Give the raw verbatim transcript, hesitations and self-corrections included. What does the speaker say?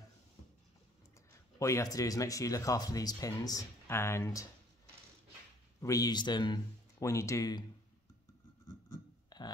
What you have to do is make sure you look after these pins and reuse them when you do.